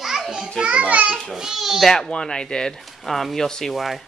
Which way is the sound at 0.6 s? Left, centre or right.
Centre.